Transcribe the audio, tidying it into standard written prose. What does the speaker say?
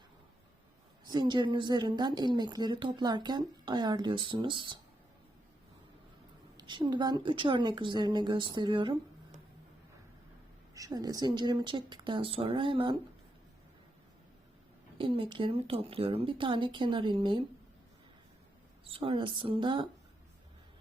Zincirin üzerinden ilmekleri toplarken ayarlıyorsunuz. Şimdi ben 3 örnek üzerine gösteriyorum. Şöyle zincirimi çektikten sonra hemen ilmeklerimi topluyorum. Bir tane kenar ilmeğim. Sonrasında